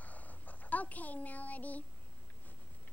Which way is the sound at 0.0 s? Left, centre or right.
Left.